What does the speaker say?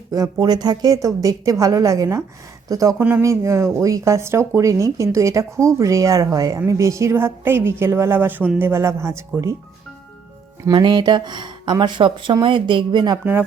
পড়ে থাকে তো দেখতে ভালো লাগে না, তো তখন আমি ওই কাজটাও করে নিই। কিন্তু এটা খুব রেয়ার হয়, আমি বেশিরভাগটাই বিকেলবেলা বা সন্ধেবেলা ভাঁজ করি। মানে এটা আমার সব সময় দেখবেন আপনারা।